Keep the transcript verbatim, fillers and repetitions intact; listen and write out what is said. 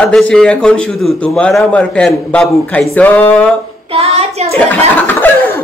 দেশে এখন শুধু তোমার আমার ফ্যান। বাবু খাইছো? কাঁচা বাদাম।